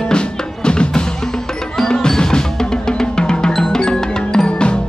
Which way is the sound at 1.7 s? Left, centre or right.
Centre.